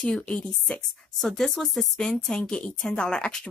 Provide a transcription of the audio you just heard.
$286. So this was the spend 10 get a $10 extra